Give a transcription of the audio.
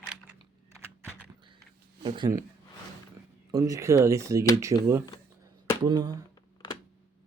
Bakın, oyuncu klavyesi de geçiyor bu. Bunu.